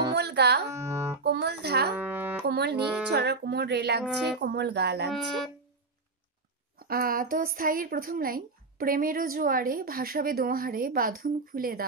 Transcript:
কোমল গা, কোমল ধা, কোমল নি, চড়ার কোমল রে লাগছে, কোমল গা লাগছে। তো স্থায়ীর প্রথম লাইন, প্রেমেরও জোয়ারে ভাসাবে দোহারে বাঁধন খুলে দাও।